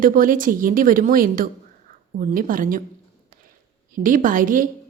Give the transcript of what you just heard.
ഇതുപോലെ ചെയ്യേണ്ടി വരുമോ എന്തോ, ഉണ്ണി പറഞ്ഞു. ഡി ഭാര്യയെ.